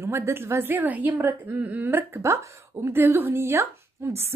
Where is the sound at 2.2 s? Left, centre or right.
Right.